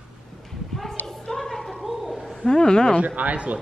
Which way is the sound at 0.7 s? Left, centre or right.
Centre.